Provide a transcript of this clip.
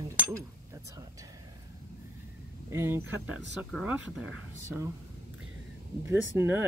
And ooh, that's hot. And cut that sucker off of there. So this nut